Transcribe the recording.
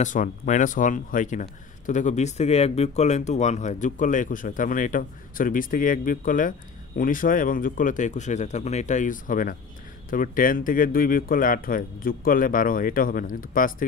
-1 -1 হয় কিনা। তো দেখো 20 থেকে 1 বিয়োগ করলে কিন্তু 1 হয়, যোগ করলে 21 হয়, তার মানে এটা সরি 20 থেকে 1 বিয়োগ করলে 19 হয় এবং যোগ করলে তো 21 হয়ে যায়, তার মানে এটা ইউজ হবে না। তারপর 10 থেকে 2 বিয়োগ করলে 8 হয়, যোগ করলে 12 হয়, এটা হবে না। কিন্তু 5 থেকে